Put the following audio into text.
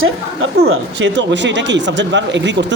Plural, সেহেতু অবশ্যই এটা কি subject verb agri করতে।